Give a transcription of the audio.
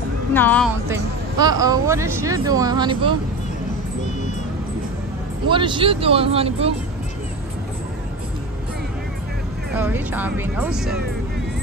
No, I don't think. Uh-oh, what is you doing, honey boo? What is you doing, honey boo? Oh, he trying to be nosy.